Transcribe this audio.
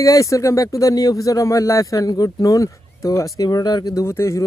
Guys, welcome back to the new episode of my life and good noon. তো আজকে ভিডিওটা আর কি দুপুর থেকে শুরু।